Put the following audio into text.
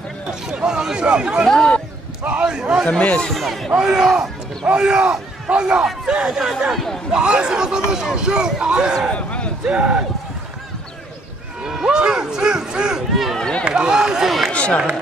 ما فماش. هيا هيا طلع يا حاسب، ما فماش شوف يا حاسب. سير سير سير. الشعب.